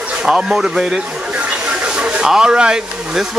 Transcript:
All motivated. All right, this